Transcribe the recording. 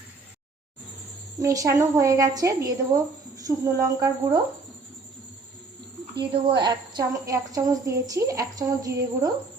মেশানো হয়ে গেছে। দিয়ে দেবো শুকনো লঙ্কার গুঁড়ো, দিয়ে দেবো এক চামচ দিয়েছি, এক চামচ জিরে গুঁড়ো।